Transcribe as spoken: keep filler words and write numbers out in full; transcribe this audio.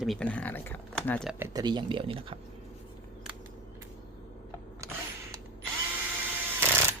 จะมีปัญหาอะไรครับ น่าจะแบตเตอรี่อย่างเดียวนี่แหละครับ